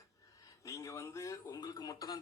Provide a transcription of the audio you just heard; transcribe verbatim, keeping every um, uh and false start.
நீங்க வந்து உங்களுக்கு மட்டும் தான்.